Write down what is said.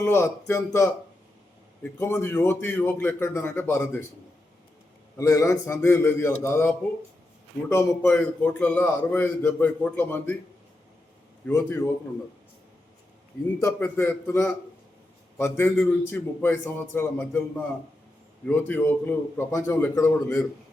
అత్యంత ఎక్కువ మంది యువతి యువకులు ఎక్కడున్నారంటే భారతదేశంలో. అలా ఎలాంటి సందేహం లేదు. ఇలా దాదాపు 135 కోట్లలో 65-70 కోట్ల మంది యువతి యువకులు ఉన్నారు. ఇంత పెద్ద ఎత్తున 18 నుంచి 30 సంవత్సరాల మధ్యలో ఉన్న యువతి యువకులు ప్రపంచంలో ఎక్కడ కూడా లేరు.